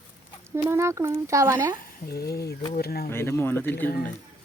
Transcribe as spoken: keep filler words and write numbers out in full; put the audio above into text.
ഇവനാക്കണ ചാവാനെ. ഏയ്, ഇത് ഊരണ. അതിന്റെ മോനെ തിരിച്ചെടുക്കണ്ടേ?